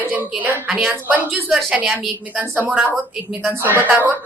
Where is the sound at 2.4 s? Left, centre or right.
Right.